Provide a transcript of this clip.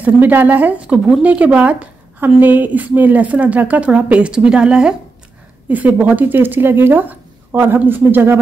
लहसुन भी डाला है। इसको भूनने के बाद हमने इसमें लहसुन अदरक का थोड़ा पेस्ट भी डाला है, इसे बहुत ही टेस्टी लगेगा। और हम इसमें जगह।